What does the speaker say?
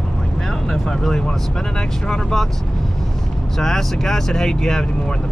I'm like, man, I don't know if I really want to spend an extra $100. So I asked the guy, I said, hey, do you have any more in the